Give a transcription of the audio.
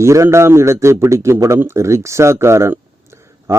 இரண்டாம் இடத்தை பிடிக்கும் படம் ரிக்ஷாக்காரன்.